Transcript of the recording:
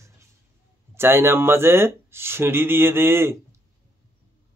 Cainar mazé siñçí diyé de.